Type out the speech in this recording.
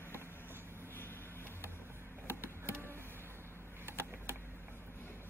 (no speech)